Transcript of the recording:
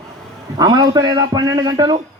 అమలవుతలేదా 12 గంటలు?